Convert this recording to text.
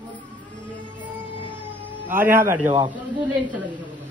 आज यहाँ बैठ जाओ आप।